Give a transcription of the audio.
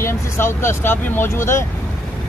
PMC south का staff भी मौजूद है।